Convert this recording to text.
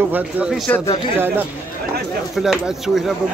شوف هاد الصديق تاعنا في الأربعة السويهله.